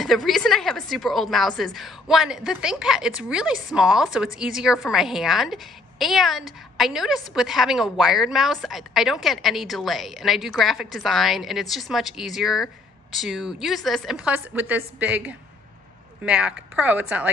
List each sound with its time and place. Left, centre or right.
0.0 s a woman's voice: centre